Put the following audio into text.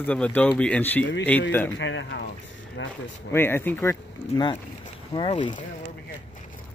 Of adobe, and she ate them. The kind of house, not this one. Wait, I think we're not. Where are we? Yeah, we're over here.